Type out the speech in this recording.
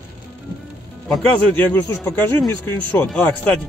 Показывает, я говорю, слушай, покажи мне скриншот. А, кстати,